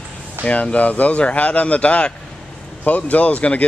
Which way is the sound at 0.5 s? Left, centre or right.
Left.